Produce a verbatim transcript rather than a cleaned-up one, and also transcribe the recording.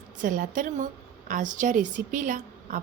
चला तर मग आजच्या रेसिपीला.